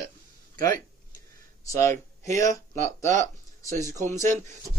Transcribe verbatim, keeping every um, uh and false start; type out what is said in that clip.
Okay, so here, like that. So as it comes in.